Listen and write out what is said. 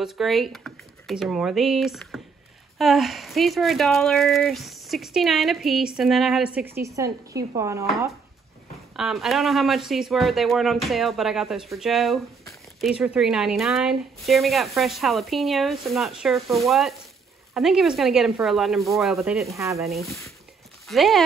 Was great. These are more of these. These were $1.69 a piece, and then I had a 60-cent coupon off. I don't know how much these were. They weren't on sale, but I got those for Joe. These were $3.99. Jeremy got fresh jalapenos. I'm not sure for what. I think he was going to get them for a London broil, but they didn't have any.